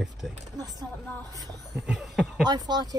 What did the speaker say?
50. That's not enough. I farted.